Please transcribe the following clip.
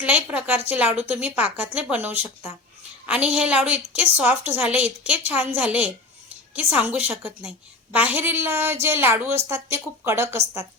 कुठल्याही प्रकारचे लाडू तुम्ही पाकातले बनवू शकता. आणि हे लाडू इतके सॉफ्ट झाले, इतके छान झाले की सांगू शकत नाही. बाहेरील जे लाडू असतात ते खूप कडक असतात.